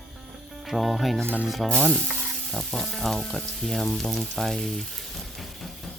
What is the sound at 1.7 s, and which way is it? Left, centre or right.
Stir, centre.